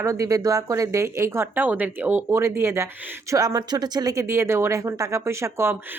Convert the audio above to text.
আরও দিবে, দোয়া করে দেই। এই ঘরটা ওদেরকে ওরে দিয়ে দেয়, আমার ছোট ছেলেকে দিয়ে দেয়, ওর এখন টাকা পয়সা কম।